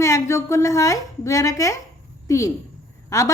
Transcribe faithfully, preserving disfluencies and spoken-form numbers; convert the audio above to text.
এক যোগ করলে হয় দুই আর একে তিন। আবার।